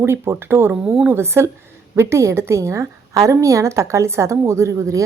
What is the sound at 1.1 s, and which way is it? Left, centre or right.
Speech, right.